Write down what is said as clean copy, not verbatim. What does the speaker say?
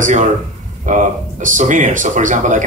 Your souvenir. So for example, I can